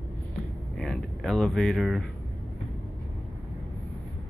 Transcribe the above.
And elevator.